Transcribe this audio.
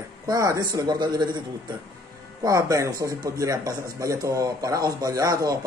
Qua adesso le guardate, le vedete tutte. Qua vabbè, non so se può dire ho sbagliato.